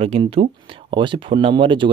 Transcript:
কিন্তু অবশ্যই ফোন নাম্বারে যোগাযোগ।